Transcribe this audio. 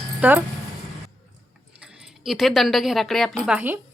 तर इथे दंडघेराकडे आपली बाही.